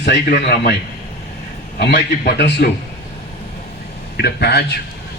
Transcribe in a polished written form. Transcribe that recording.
Cycle ఉన్న అమ్మాయికి buttons లేవు, ఇక్కడ ప్యాచ్.